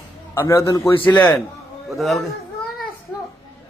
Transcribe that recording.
আপনি ওদিন কইছিলেন গতকালকে? জ্বর আসলো।